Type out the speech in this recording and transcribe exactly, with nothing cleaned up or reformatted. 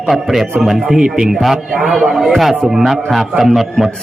ก็เปรียบเสมือนที่พิงพัก ค่าสุนัขหากกำหนดหมด